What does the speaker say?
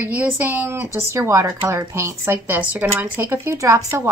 Using just your watercolor paints like this, you're going to want to take a few drops of